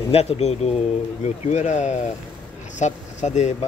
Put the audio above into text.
Neto do meu tio era Assad.